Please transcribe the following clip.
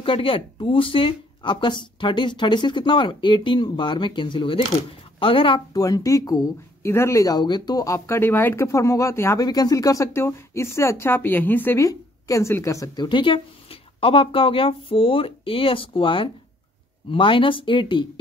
Cut गया 2 से आपका 36 कितना बार में 18 बार में कैंसिल हो गया। देखो अगर आप 20 को इधर ले जाओगे तो आपका डिवाइड के फॉर्म होगा, तो यहाँ पे भी कैंसिल कर सकते हो, इससे अच्छा आप यहीं से भी कैंसिल कर सकते हो, ठीक है। अब आपका हो गया 4a² minus 80।